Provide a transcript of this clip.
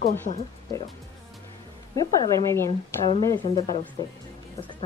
Cosa, pero para verme bien, para verme decente para ustedes, los que están.